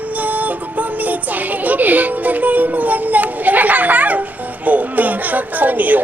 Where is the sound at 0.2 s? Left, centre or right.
Right.